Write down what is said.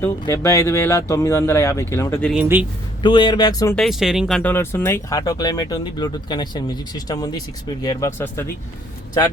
75,950 kilometre తిరిగింది. Two air bags ఉంటాయి, steering controllers ఉన్నాయి, ఆటో క్లైమేట్ ఉంది, Bluetooth connection, music system ఉంది, 6 speed gear box వస్తుంది.